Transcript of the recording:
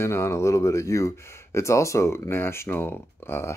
In on a little bit of you. It's also National